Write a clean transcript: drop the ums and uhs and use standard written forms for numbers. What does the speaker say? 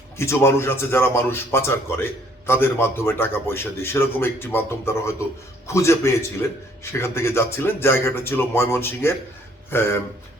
কিছু মানুষ আছে যারা মানুষ পাচার করে, তাদের মাধ্যমে টাকা পয়সা দিয়ে, সেরকম একটি মাধ্যম তারা হয়তো খুঁজে পেয়েছিলেন, সেখান থেকে যাচ্ছিলেন। জায়গাটা ছিল ময়মনসিংহের।